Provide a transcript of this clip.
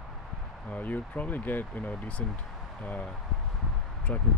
You'll probably get, you know, decent tracking.